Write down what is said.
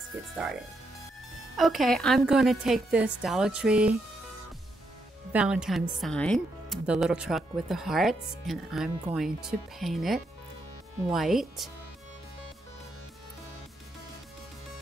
Get started. Okay, I'm going to take this Dollar Tree Valentine's sign, the little truck with the hearts, and I'm going to paint it white.